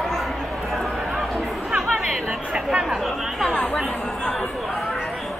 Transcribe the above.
看外面也能看看，看看外面。